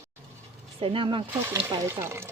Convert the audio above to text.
ใส่น้ำล้างครกลงไปเจ้า